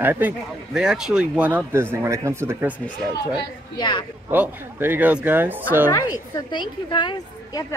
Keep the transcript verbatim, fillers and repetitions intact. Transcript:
I think they actually one up Disney when it comes to the Christmas lights, right? Yeah. Well, there you go, guys. So. All right. So thank you guys. You have to.